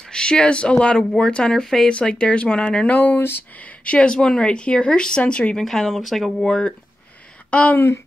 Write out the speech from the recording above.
She has a lot of warts on her face, like there's one on her nose. She has one right here. Her sensor even kind of looks like a wart.